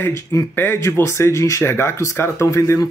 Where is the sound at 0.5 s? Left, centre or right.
Left.